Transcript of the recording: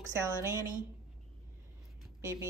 Salad Annie, Baby.